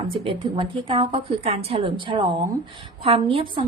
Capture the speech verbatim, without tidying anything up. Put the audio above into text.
สามสิบเอ็ด ถึงวันที่ เก้า ก็คือการเฉลิมฉลอง ความเงียบส